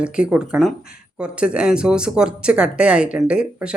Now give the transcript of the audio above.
ഇളക്കി കൊടുക്കണം. കുറച്ച് സോസ് കുറച്ച് കട്ടയായിട്ടുണ്ട്, പക്ഷെ.